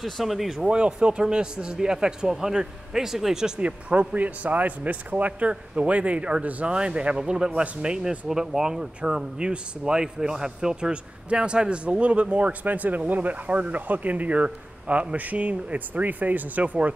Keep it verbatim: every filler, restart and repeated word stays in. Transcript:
Just some of these Royal Filtermist. This is the F X twelve hundred. Basically, it's just the appropriate size mist collector. The way they are designed, they have a little bit less maintenance, a little bit longer term use life. They don't have filters. Downside is it's a little bit more expensive and a little bit harder to hook into your uh, machine. It's three phase and so forth.